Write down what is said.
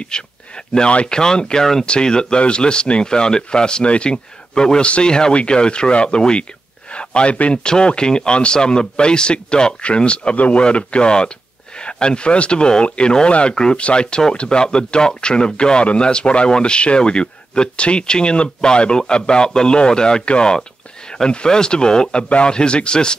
Now, I can't guarantee that those listening found it fascinating, but we'll see how we go throughout the week. I've been talking on some of the basic doctrines of the Word of God. And first of all, in all our groups, I talked about the doctrine of God, and that's what I want to share with you, the teaching in the Bible about the Lord our God. And first of all, about His existence.